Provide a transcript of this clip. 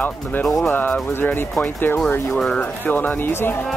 Out in the middle, was there any point there where you were feeling uneasy?